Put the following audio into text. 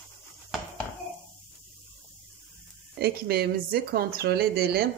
Ekmeğimizi kontrol edelim.